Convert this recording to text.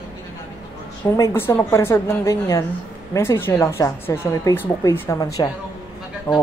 Kung may gusto magpa-reserve ng ganyan, message nyo lang siya. Search nyo, may Facebook page naman siya.